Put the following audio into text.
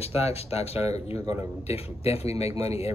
Stocks are, you're going to definitely make money.